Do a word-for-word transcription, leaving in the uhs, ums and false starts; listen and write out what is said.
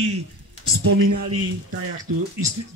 Wspominali, tak jak tu.